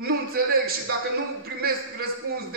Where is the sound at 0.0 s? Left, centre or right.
Right.